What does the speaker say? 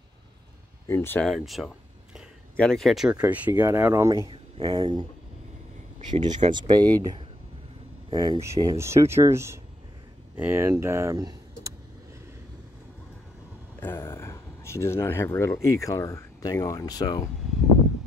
Inside, so got to catch her because she got out on me, and she just got spayed, and she has sutures, and she does not have her little e-collar thing on, so.